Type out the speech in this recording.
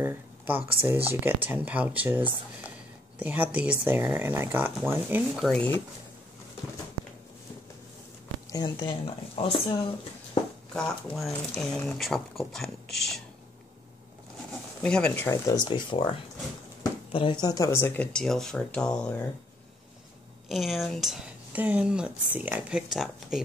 Boxes, you get 10 pouches. They had these there, and I got one in grape. And then I also got one in Tropical Punch. We haven't tried those before, but I thought that was a good deal for $1. And then, let's see, I picked up a